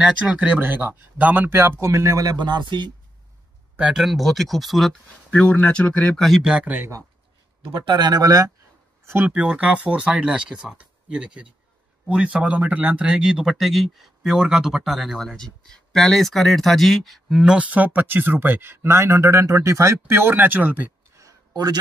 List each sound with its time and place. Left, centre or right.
0.6 s speech: right
1.9 s speech: right
2.3 s speech: right
3.9 s speech: centre
5.3 s speech: centre
6.2 s speech: centre
6.5 s speech: right
7.8 s speech: right
9.2 s speech: centre
21.2 s a sound: right